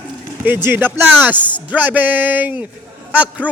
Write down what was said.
EG the plus, driving.